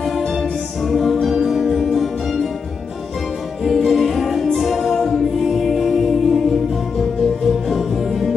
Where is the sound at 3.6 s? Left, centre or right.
Centre.